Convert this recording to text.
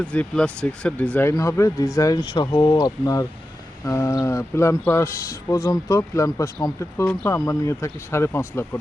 G+6-এর design হবে। Design সহ আপনার প্ল্যান পাস পর্যন্ত, plan pass complete পর্যন্ত আমরা নিয়ে থাকি 5.5 লক্ষ।